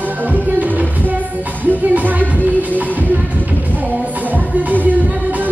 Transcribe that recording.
We can do it fast. You can guide me in my GPS. But after this, you're never gonna.